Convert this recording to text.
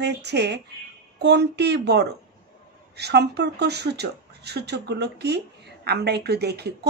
হয়েছে কোনটি বড়, সম্পর্ক সূচক। সূচকগুলো কি আমরা একটু দেখি।